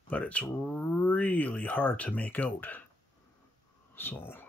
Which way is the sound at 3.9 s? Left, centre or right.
Centre.